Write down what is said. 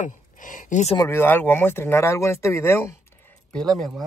Y se me olvidó algo, vamos a estrenar algo en este video. Pídele a mi mamá.